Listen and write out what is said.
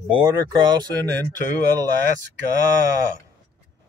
Border crossing into Alaska.